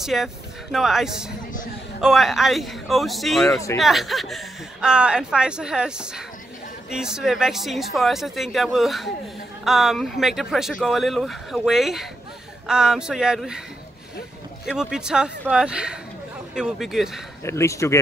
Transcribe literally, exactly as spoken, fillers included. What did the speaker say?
C F, no, I, O I, I O C. I O C. Yeah. Uh, and Pfizer has these uh, vaccines for us. I think that will um, make the pressure go a little away. Um, so yeah, it, it will be tough, but it will be good. At least you'll get